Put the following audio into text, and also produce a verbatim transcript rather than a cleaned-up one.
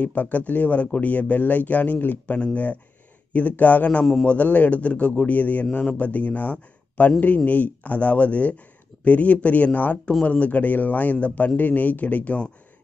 பக்கத்துலேயே வரக்கூடிய பெல் ஐக்கானையும் கிளிக் பண்ணுங்கள். இதுக்காக நம்ம முதல்ல எடுத்திருக்கக்கூடியது என்னன்னு பார்த்தீங்கன்னா பன்றி நெய். அதாவது பெரிய பெரிய நாட்டு மருந்து கடையிலலாம் இந்த பன்றி நெய் கிடைக்கும்.